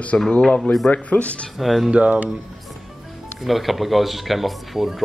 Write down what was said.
Some lovely breakfast, and another couple of guys just came off before to